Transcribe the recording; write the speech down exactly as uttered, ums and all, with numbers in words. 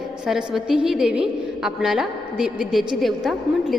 सरस्वती ही देवी आपणाला दे विद्येची देवता म्हटली.